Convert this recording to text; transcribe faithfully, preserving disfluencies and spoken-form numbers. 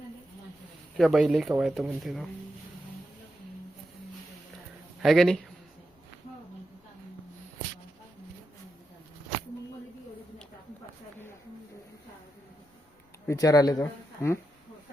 त्या बाईले कवा येतो म्हणते तो, आहे का नाही? विचार आले तर हं?